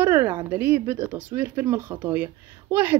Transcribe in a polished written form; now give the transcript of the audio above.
قرر العندليب بدء تصوير فيلم الخطايا، واحد.